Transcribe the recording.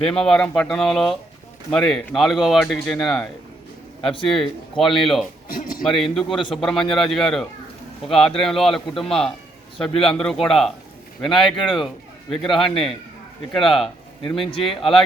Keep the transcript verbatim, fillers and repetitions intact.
భీమవరం పట్టణంలో మరి నాలుగో వార్డుకి చెందిన ఎఫ్సి కాలనీలో మరి ఇందుకూరు సుబ్రహ్మణ్యరాజు గారు ఒక ఆధ్వర్యంలో వాళ్ళ కుటుంబ సభ్యులందరూ కూడా వినాయకుడు విగ్రహాన్ని ఇక్కడ నిర్మించి అలాగే.